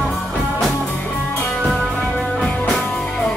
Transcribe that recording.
(no speech)